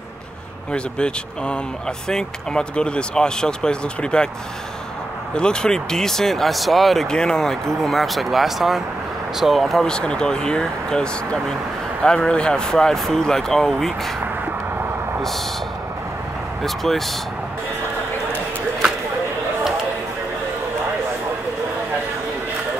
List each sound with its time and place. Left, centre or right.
0.7 s speech: centre
5.3 s speech: centre
9.8 s speech: centre
16.6 s speech: centre